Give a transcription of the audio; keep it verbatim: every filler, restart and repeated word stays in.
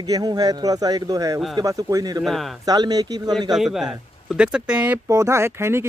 गेहूं है थोड़ा सा एक दो है, उसके बाद से कोई नहीं रोपा। साल में एक ही फसल निकाल सकते हैं। तो देख सकते हैं पौधा है खैनी की।